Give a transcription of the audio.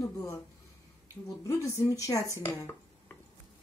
Было. Вот, блюдо замечательное.